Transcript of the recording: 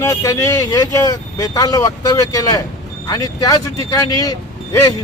त्यांनी हे जे बेताल वक्तव्य केलंय आणि त्याच ठिकाणी हे.